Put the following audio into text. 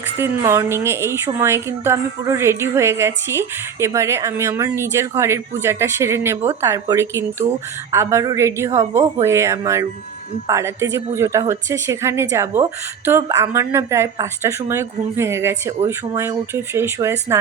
Next দিন মর্নিংয়ে এই সময়ে কিন্তু আমি পুরো রেডি হয়ে গেছি। এবারে আমি আমার নিজের ঘরের পূজাটা সেরে নেব, তারপরে কিন্তু আবারও রেডি হব, হয়ে আমার পাড়াতে যে পুজোটা হচ্ছে সেখানে যাব। তো আমার না প্রায় 5টার সময় ঘুম ভেঙে গেছে। ওই সময় উঠে ফ্রেশ হয়ে স্নান।